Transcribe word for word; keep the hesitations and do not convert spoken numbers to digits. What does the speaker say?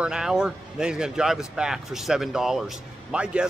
An hour, then he's gonna drive us back for seven dollars. My guess.